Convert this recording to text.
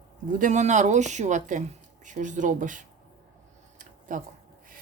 Будемо нарощувати. Що ж зробиш? Так.